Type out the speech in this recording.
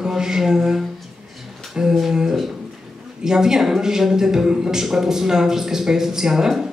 Że ja wiem, że gdybym na przykład usunęła wszystkie swoje socjale,